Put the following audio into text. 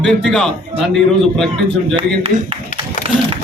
అభ్యర్థిగా నన్ను ఈరోజు ప్రకటించడం జరిగింది.